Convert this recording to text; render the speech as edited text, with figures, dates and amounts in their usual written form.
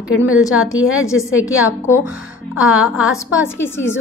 मिल जाती है, जिससे कि आपको आसपास की चीज़ों।